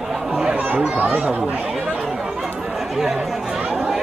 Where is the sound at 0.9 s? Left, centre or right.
Right.